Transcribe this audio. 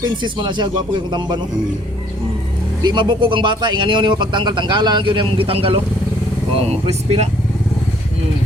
Princess man na siya, gwapo kay kung tamban no. Di mabukog ang bata, ingani nimo pagtanggal, tanggalan gyud nimong gitanggal oh. Oh, crispy na.